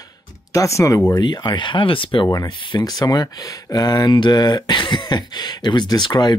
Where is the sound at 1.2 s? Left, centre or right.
Left.